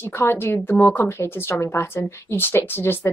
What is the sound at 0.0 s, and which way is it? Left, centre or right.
A woman's voice, left.